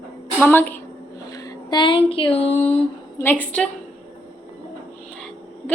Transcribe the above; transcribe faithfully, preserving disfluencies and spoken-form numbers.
మమ్మకి. Thank you. Next.